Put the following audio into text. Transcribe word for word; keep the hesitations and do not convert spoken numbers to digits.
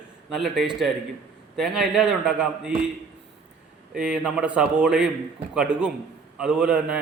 നല്ല ടേസ്റ്റായിരിക്കും. തേങ്ങ ഇല്ലാതെ ഉണ്ടാക്കാം. ഈ ഈ നമ്മുടെ സബോളയും കടുകും അതുപോലെ തന്നെ.